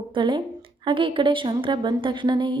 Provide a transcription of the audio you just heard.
ಹೋಗ್ತಾಳೆ. ಹಾಗೆ ಈ ಕಡೆ ಶಂಕರ ಬಂದ ತಕ್ಷಣವೇ.